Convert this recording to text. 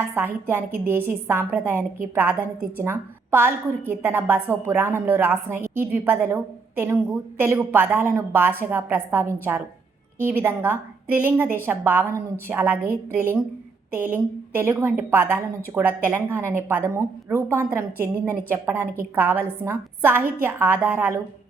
సాహిత్యానికి, దేశీ సాంప్రదాయానికి ప్రాధాన్యత ఇచ్చిన పాల్కురికి తన బసవ పురాణంలో రాసిన ఈ ద్విపదలో తెనుంగు, తెలుగు పదాలను భాషగా ప్రస్తావించారు. ఈ విధంగా త్రిలింగ దేశ భావన నుంచి, అలాగే త్రిలింగ్, తేలింగ్, తెలుగు వంటి పదాల నుంచి కూడా తెలంగాణ అనే పదము రూపాంతరం చెందిందని చెప్పడానికి కావలసిన సాహిత్య ఆధారాలు.